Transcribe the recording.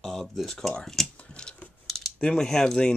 of this car. Then we have the